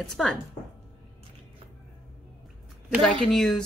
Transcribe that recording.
It's fun. Because I can use